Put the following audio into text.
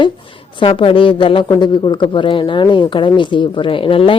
சாப்பாடு இதெல்லாம் கொண்டு போய் கொடுக்க போகிறேன். நானும் என் கடமை செய்ய போகிறேன். நல்லா.